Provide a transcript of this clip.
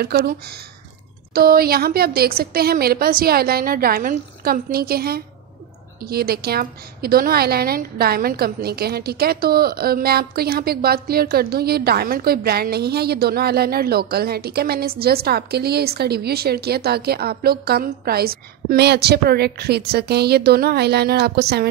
करूँ। तो यहाँ पे आप देख सकते हैं मेरे पास ये eyeliner diamond company के हैं। ये देखें आप, ये दोनों eyeliner diamond company के हैं, ठीक है। तो मैं आपको यहाँ पे एक बात क्लियर कर दूँ, ये डायमंड कोई ब्रांड नहीं है, ये दोनों आईलाइनर लोकल हैं, ठीक है। मैंने जस्ट आपके लिए इसका रिव्यू शेयर किया ताकि आप लोग कम प्राइस में अच्छे प्रोडक्ट खरीद सकें। ये दोनों आईलाइनर आपको 7।